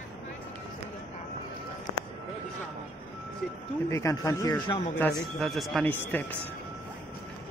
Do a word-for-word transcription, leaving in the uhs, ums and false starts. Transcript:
If you can find here, that's, that's the Spanish Steps.